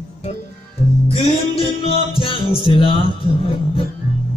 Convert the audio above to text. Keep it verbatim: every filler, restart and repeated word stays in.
Când în noaptea înstelată.